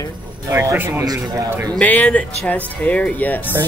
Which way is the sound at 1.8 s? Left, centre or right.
Centre.